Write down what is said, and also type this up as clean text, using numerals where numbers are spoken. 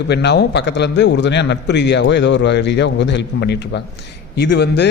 பெண்ணாகவும் பக்கத்துலேருந்து உறுதுணையாக நட்பு ரீதியாகவோ ஏதோ ஒரு ரீதியாக உங்களுக்கு வந்து ஹெல்ப்பும் பண்ணிகிட்டு இருப்பாங்க. இது வந்து.